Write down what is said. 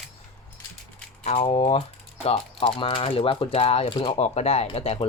เอาเกาะออกมาหรือว่าคุณจะอย่าเพิ่งเอาออกก็ได้แล้วแต่คุณ